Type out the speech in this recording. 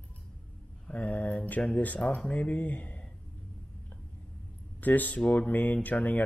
And turn this off maybe. This would mean turning it